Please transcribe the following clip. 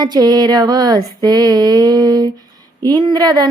చేరవస్తే.